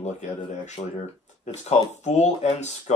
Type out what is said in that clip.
Look at it actually here. It's called Fool and Scar.